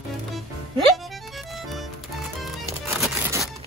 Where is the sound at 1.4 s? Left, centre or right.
Centre.